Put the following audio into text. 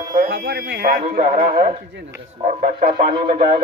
खबर में है, पानी गहरा है कीजिए ना 10 और बच्चा पानी में जाएगा।